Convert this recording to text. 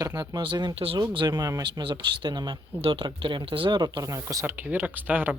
Інтернет-магазин МТЗ. Займаємось ми запчастинами до тракторів МТЗ, роторної косарки Віракс та.